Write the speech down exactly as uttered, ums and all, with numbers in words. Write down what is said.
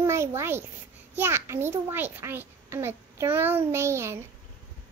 My wife. Yeah, I need a wife. I, I'm a grown man.